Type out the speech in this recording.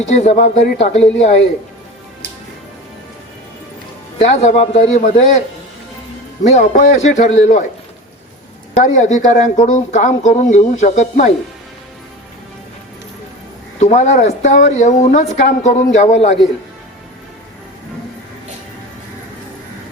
जी जबाबदारी टाकलेली आहे त्या जबाबदारीमध्ये मी अपयशी ठरलेलो आहे. सरकारी अधिकाऱ्यांकडून काम करून घेऊ शकत नाही. तुम्हाला रस्त्यावर येऊनच काम करून घ्यावं लागेल.